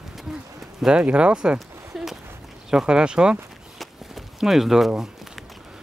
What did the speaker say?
Да, игрался? Все хорошо? Ну и здорово.